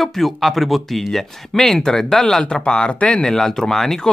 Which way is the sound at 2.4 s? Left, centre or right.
Left.